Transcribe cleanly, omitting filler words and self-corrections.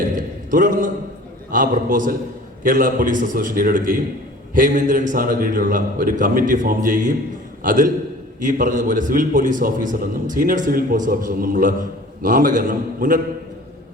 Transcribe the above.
തുടർന്ന് ആ proposal Kerala police association ഏറ്റെടുക്കുകയും ഹേമേന്ദ്രൻ സാറിന്റെ കീഴിലുള്ള ഒരു കമ്മിറ്റി ഫോം ചെയ്യുകയും അതിൽ ഈ പറഞ്ഞതുപോലെ civil police officer എന്നും senior civil police officer എന്നുമുള്ള നാമകരണം പുനർ.